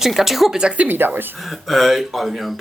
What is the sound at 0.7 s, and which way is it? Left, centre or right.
Speech, right.